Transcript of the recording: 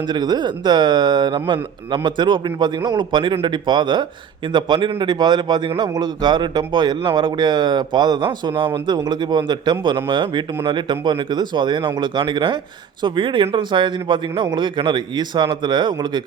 அமைஞ்சிருக்குது. இந்த நம்ம நம்ம தெரு அப்படின்னு பார்த்தீங்கன்னா உங்களுக்கு 12 அடி பாதை. இந்த 12 அடி பாதையில் பார்த்தீங்கன்னா உங்களுக்கு காரு, டெம்போ எல்லாம் வரக்கூடிய பாதை தான். ஸோ நான் வந்து உங்களுக்கு இப்போ அந்த டெம்போ நம்ம வீட்டு முன்னாலே டெம்போ நிற்குது. ஸோ அதையும் நான் உங்களுக்கு காணிக்கிறேன். ஸோ வீடு என்ட்ரன்ஸ் ஆயாச்சுன்னு பார்த்தீங்கன்னா உங்களுக்கு கிணறு ஈசானத்தில் உங்களுக்கு.